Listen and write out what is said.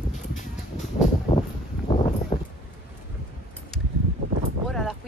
Ora da qui.